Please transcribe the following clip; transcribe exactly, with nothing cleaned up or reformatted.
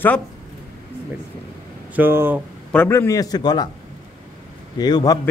Of medicine. So problem নিয়ে এসছে গলা। কেউ ভাববে।